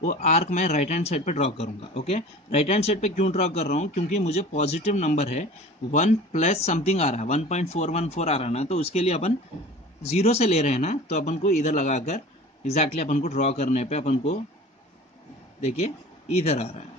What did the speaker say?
वो आर्क मैं right hand side पे ड्रॉ करूंगा। Okay, right hand side पे क्यों ड्रॉ कर रहा हूँ, क्योंकि मुझे पॉजिटिव नंबर है 1 प्लस समथिंग आ रहा है, 1.414 आ रहा है ना, तो उसके लिए अपन 0 से ले रहे हैं ना, तो अपन को इधर लगाकर एग्जैक्टली अपन को ड्रॉ करने पे अपन को देखिए इधर आ रहा है।